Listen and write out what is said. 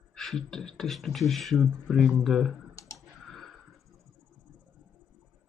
Și te și tu ce shoot prinde.